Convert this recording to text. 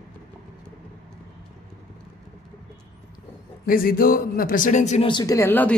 Guys, ಇದು presidency ಯೂನಿವರ್ಸಿಟಿಯಲ್ಲಿ ಎಲ್ಲದು.